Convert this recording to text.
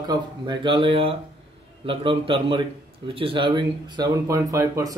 Of Meghalaya Lakadong turmeric, which is having 7.5%